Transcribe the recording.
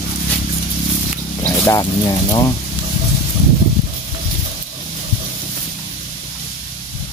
Cái đàn nhà nó.